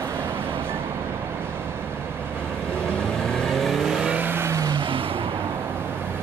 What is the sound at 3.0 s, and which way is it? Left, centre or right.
Vehicle, centre.